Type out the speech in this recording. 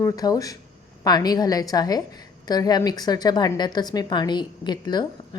चतुर्थांश पाणी घालायचं आहे. तर ह्या मिक्सरच्या भांड्यातच मी पाणी घेतलं.